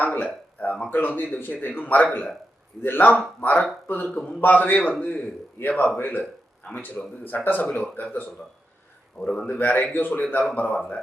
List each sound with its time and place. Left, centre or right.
0.0 s a sound: left
0.9 s a man's voice: left
7.3 s speech: left
9.1 s a man's voice: centre
9.5 s a man's voice: left